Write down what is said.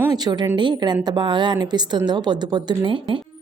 చూడండి ఇక్కడ ఎంత బాగా అనిపిస్తుందో పొద్దు పొద్దున్నే.